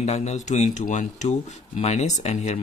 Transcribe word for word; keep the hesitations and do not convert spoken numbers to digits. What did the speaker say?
Diagonal two into one two minus, and here.